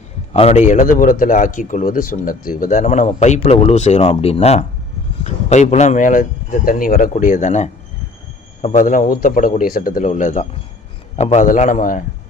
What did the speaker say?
அவனுடைய இடதுபுறத்தில் ஆக்கிக் கொள்வது சுன்னத்து. உதாரணமாக நம்ம பைப்பில் உழுவு செய்கிறோம் அப்படின்னா பைப்புலாம் மேலே இந்த தண்ணி வரக்கூடியது தானே, அப்போ அதெல்லாம் ஊற்றப்படக்கூடிய சட்டத்தில் உள்ளது தான். அப்போ அதெல்லாம் நம்ம